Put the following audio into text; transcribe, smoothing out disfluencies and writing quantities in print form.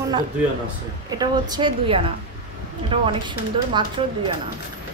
এটা 2 আনা আছে। এটা হচ্ছে 2 আনা, এটাও অনেক সুন্দর, মাত্র 2 আনা।